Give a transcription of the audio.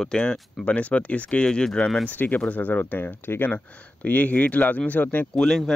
होते हैं बनिस्बत इसके ये जो डायमेंसिटी के प्रोसेसर होते हैं, ठीक है ना। तो ये हीट लाजमी से होते हैं। कूलिंग।